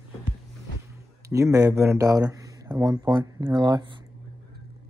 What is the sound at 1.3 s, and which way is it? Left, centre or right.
Speech, centre.